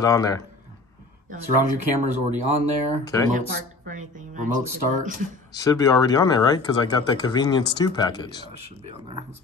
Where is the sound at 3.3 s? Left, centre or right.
Right.